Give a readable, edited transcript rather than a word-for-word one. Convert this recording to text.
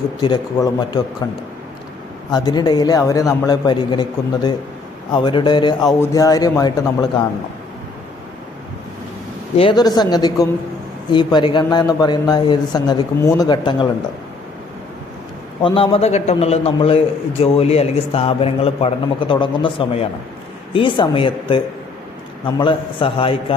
തിരക്കുകളും മറ്റുമൊക്കെ ഉണ്ട്. അതിനിടയിൽ അവർ നമ്മളെ പരിഗണിക്കുന്നത് അവരുടെ ഒരു ഔദാര്യമായിട്ട് നമ്മൾ കാണണം. ഏതൊരു സംഗതിക്കും ഈ പരിഗണന എന്ന് പറയുന്ന ഏത് സംഗതിക്കും മൂന്ന് ഘട്ടങ്ങളുണ്ട്. ഒന്നാമത്തെ ഘട്ടം എന്നുള്ളത് നമ്മൾ ജോലി അല്ലെങ്കിൽ സ്ഥാപനങ്ങൾ പഠനമൊക്കെ തുടങ്ങുന്ന സമയമാണ്. ഈ സമയത്ത് നമ്മളെ സഹായിക്കാൻ.